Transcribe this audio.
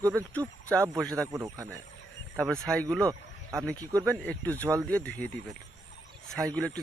করবেন, চুপচাপ বসে থাকবেন ওখানে। তারপর ছাইগুলো আপনি কি করবেন, একটু জল দিয়ে ধুয়ে দিবেন। ছাইগুলো একটু।